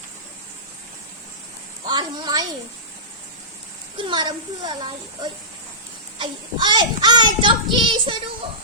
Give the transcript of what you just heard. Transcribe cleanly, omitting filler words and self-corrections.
มาทำไม ขึ้นมาทำเพื่ออะไร เอ้ย ไอ้จ็อกกี้ช่วยด้วย